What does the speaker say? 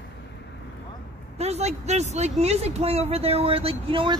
There's like music playing over there where like, you know where